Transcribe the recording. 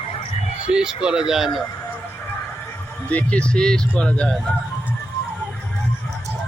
শেষ করা যায় না, দেখে শেষ করা যায় না।